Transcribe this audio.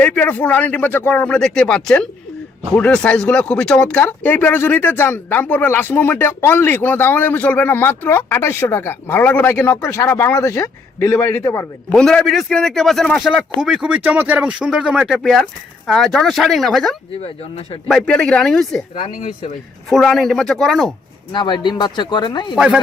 এই pair full running ডিম বাচ্চা করানো আপনারা দেখতে পাচ্ছেন। ফুডের সাইজগুলো খুবই চমৎকার। এই পেয়ার যদি নিতে চান, দাম পড়বে লাস্ট মোমেন্টে অনলি, কোনো দামাদামি চলবে না, মাত্র 2800 টাকা। ভালো লাগলে বাইকে নক করে সারা বাংলাদেশে ডেলিভারি নিতে পারবেন। বন্ধুরা, ভিডিও স্ক্রিনে দেখতে পাচ্ছেন মাশাআল্লাহ খুবই খুবই চমৎকার এবং সৌন্দর্যময় একটা পেয়ার। জন শার্টিং না ভাইজান? জি ভাই, জন্না শার্টিং। ভাই, পেয়ারটা কি রানিং হয়েছে? রানিং হইছে ভাই। ফুল রানিং, ডিম বাচ্চা করানো? না ভাই, ডিম বাচ্চা করে নাই। কয়?